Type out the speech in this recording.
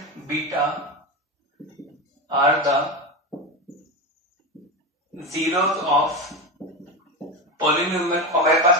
Beta are the zeros of polynomial. हमारे पास।